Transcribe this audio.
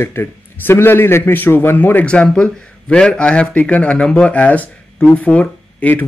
Similarly, let me show one more example where I have taken a number as 2481.